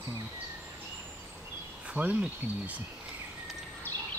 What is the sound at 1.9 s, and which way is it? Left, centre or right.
Speech, centre.